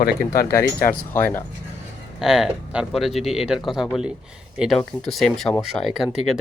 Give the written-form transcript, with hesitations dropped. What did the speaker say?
কিন্তু আর গাড়ি চার্জ হয় না। হ্যাঁ, তারপরে যদি এটার কথা বলি, এটাও কিন্তু সেম সমস্যা। এখান থেকে।